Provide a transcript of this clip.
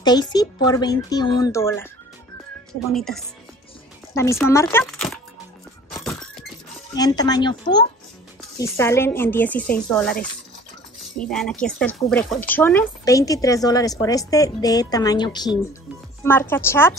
Stacy por $21. Qué bonitas. La misma marca. En tamaño full. Y salen en $16. Y vean, aquí está el cubre colchones. $23 por este de tamaño king. Marca Chaps.